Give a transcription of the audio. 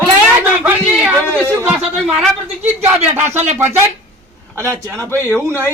લે, જમફરજી, આ બધું શું કહો છો તમે? મારા પ્રતિ ગીત ગાવા બેઠા છો લે ભજન. અલ્યા ચેનાભાઈ, એવું નહીં.